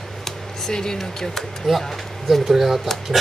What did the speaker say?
清流の記憶。うわ、全部取りがなった。